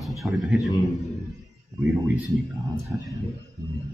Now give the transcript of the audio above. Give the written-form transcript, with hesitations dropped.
처리도 해주고 뭐 이러고 있으니까 사실은.